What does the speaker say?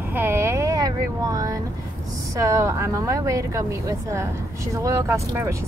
Hey everyone. So I'm on my way to go meet with she's a loyal customer, but she's